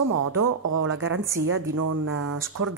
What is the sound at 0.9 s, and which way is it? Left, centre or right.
Speech, right.